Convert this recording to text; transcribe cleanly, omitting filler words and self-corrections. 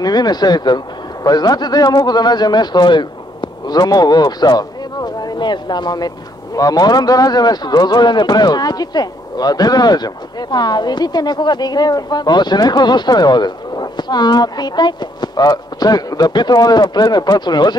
Ni vi ne sedite. Pa znate da ja mogu da nađem mesto za mog ovog psa? Ne znamo mi to. Pa moram da nađem mesto, dozvoljen je prevoz. Nađite. A gde da nađem? Pa vidite nekoga da igrate. Pa hoće neko odustane ovde? Pa pitajte. Pa ček, da pitam ovde na prednjoj platformi, hoće